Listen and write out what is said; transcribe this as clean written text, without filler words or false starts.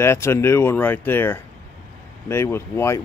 That's a new one right there. Made with white